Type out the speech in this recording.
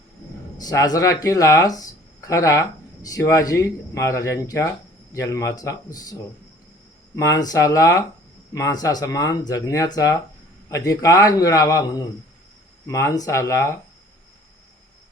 साजरा केलाच खरा शिवाजी महाराजांच्या जन्माचा उत्सव. माणसाला माणसासमान जगण्याचा अधिकार मिळावा म्हणून, माणसाला.